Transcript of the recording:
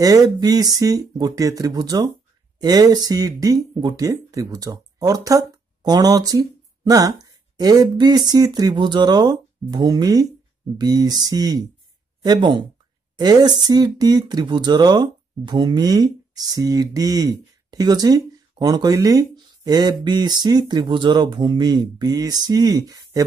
ABC ଗୋଟିଏ ତ୍ରିଭୁଜ, ACD ଗୋଟିଏ ତ୍ରିଭୁଜ। ଅର୍ଥାତ୍ କ'ଣ ଅଛି ନା ABC ତ୍ରିଭୁଜର ଭୂମି BC ଏବଂ ACD ତ୍ରିଭୁଜର ଭୂମି CD। ଠିକ ଅଛି, କ'ଣ କହିଲି? ABC ତ୍ରିଭୁଜର ଭୂମି BC।